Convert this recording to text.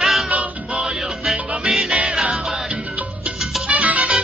Los pollos, tengo mi negra.